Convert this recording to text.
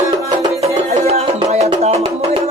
అయ్యా మా అత్త మమ్మ.